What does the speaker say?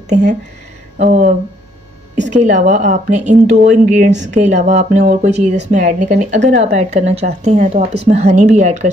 हैं। और इसके अलावा आपने इन दो इंग्रेडिएंट्स के अलावा आपने और कोई चीज़ इसमें ऐड नहीं करनी। अगर आप ऐड करना चाहते हैं तो आप इसमें हनी भी ऐड कर।